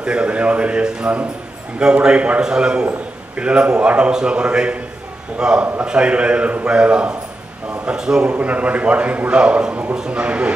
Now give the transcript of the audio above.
ప్రత్యేక ధన్యవాదాలు తెలియజేస్తున్నాను. ఇంకా కూడా ఈ పాఠశాలకు పిల్లలకు ఆట వస్తువుల కొరకై 1,25,000 రూపాయల ఖర్చుతో కూడుకున్నటువంటి వాటిని కూడా వారు సమకూరుస్తున్నందుకు.